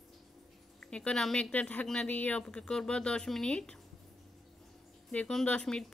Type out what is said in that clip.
এখন আমি একটা ঢাকনা দিয়ে অপেক্ষা করব 10 মিনিট। দেখুন 10 মিনিট।